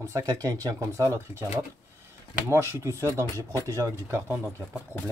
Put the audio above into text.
Comme ça, quelqu'un il tient comme ça, l'autre il tient l'autre. Mais moi, je suis tout seul, donc j'ai protégé avec du carton, donc il n'y a pas de problème.